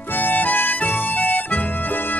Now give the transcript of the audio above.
(no speech)